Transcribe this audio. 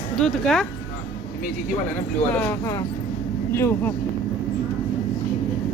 दूध का? मेजी ही वाला ना, ब्लू वाला. हां, ब्ल्यू. हां.